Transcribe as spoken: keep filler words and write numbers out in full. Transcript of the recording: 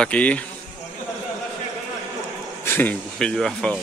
Aqui. Sim, pediu a falta.